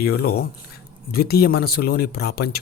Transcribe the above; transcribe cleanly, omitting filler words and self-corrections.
వీడియోలో ద్వితీయ మనసులోని ప్రాపంచిక.